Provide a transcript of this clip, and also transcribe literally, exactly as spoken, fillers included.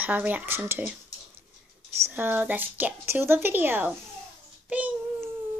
Her reaction to. So let's get to the video. Bing!